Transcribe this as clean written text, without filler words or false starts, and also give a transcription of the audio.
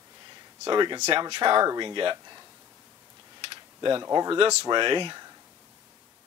So we can see how much power we can get. Then over this way,